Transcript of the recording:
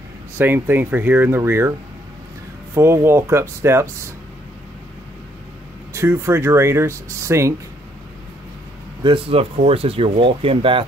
Same thing for here in the rear. Full walk-up steps, two refrigerators, sink. This is, of course, is your walk-in bath.